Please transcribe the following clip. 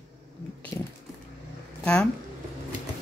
Aqui, tá?